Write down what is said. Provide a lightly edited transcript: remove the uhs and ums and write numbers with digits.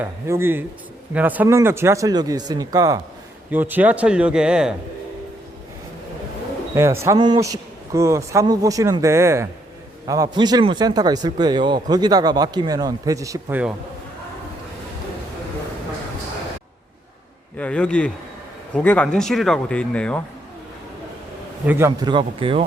여기 내가 선릉역 지하철역이 있으니까 요 지하철역에 예, 사무 보시는데 아마 분실물 센터가 있을 거예요. 거기다가 맡기면은 되지 싶어요. 예, 여기 고객 안전실이라고 돼 있네요. 여기 한번 들어가 볼게요.